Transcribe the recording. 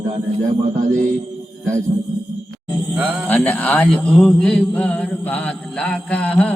જય માતાજી, જય. અને આજ ઉગી પરભાત લાખા.